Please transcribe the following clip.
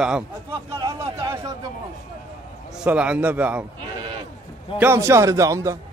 يا عم. اتوكل على الله تعال شد. الصلاة على النبي يا عم. كم شهر ده عمده؟